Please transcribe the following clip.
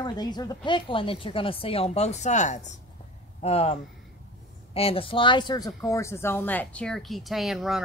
These are the pickling that you're going to see on both sides. And the slicers, of course, is on that Cherokee tan runner.